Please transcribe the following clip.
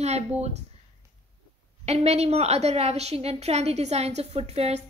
High boots, and many more other ravishing and trendy designs of footwears.